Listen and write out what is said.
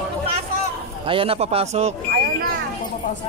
Ayan na, papasok. Ayan na.